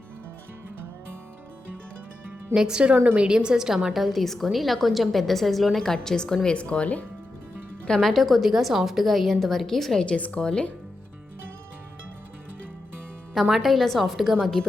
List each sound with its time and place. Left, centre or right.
2.6 s a woman's voice: centre
3.9 s a woman's voice: centre
6.5 s speech: left
7.9 s a woman's voice: centre
10.1 s speech: left
13.3 s a woman's voice: centre
14.6 s a woman's voice: centre